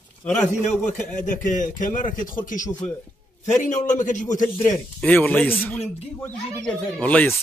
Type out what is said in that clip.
راه فينا هو هذاك كاميرا كيدخل كيشوف فرينه، والله ما كتجيبوها حتى للدراري. اي والله يسر. يجيبوا لهم الدقيق وهذا يجيب لنا الفرينة. والله يسر.